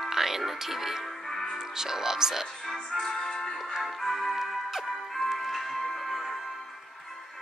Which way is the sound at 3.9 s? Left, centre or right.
Centre.